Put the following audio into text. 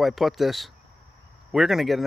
I put this? We're going to get an